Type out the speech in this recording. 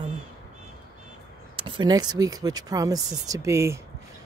For next week, which promises to be